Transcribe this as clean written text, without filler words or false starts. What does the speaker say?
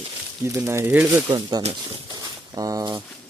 ಇದನ್ನು ಹೇಳಬೇಕು ಅಂತ ಅನ್ನಿಸ್ತು.